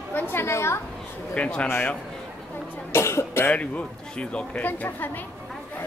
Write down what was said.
괜찮아요? 괜찮아요? Very good. She's okay. 괜찮아요?